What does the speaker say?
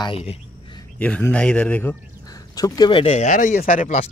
ये बंदा इधर देखो छुप के बैठे हैं यार, ये सारे प्लास्टिक।